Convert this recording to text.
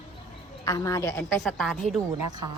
มาเดี๋ยวแอนไปสตาร์ทให้ดูนะคะ